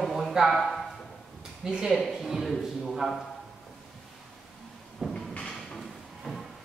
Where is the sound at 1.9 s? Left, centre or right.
Centre.